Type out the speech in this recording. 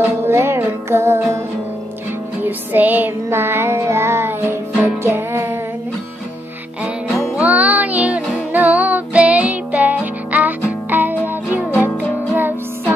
Lyrical. You saved my life again. And I want you to know, baby, I love you like a love song.